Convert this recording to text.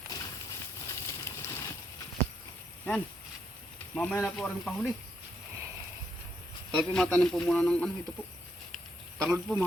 Yan. Mamaya na po ang pahuli. Tayo po matanim po muna ng ano ito po. Tanglad po mga.